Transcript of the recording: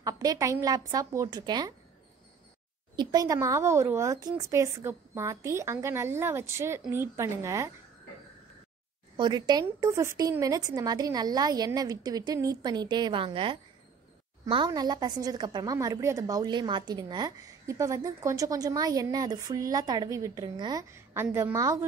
அப்படியே டைம் லேப்ஸாக போட்டிருக்கேன். இப்போ இந்த மாவை ஒரு ஒர்க்கிங் ஸ்பேஸுக்கு மாற்றி அங்கே நல்லா வச்சு நீட் பண்ணுங்கள். ஒரு 10 to 15 minutes இந்த மாதிரி நல்லா எண்ணெய் விட்டு விட்டு நீட் பண்ணிகிட்டே வாங்க. மாவு நல்லா பிசைஞ்சதுக்கப்புறமா மறுபடியும் அதை பவுல்லே மாற்றிடுங்க. இப்போ வந்து கொஞ்சம் கொஞ்சமாக எண்ணெய் அது ஃபுல்லாக தடவி விட்டுருங்க. அந்த மாவு.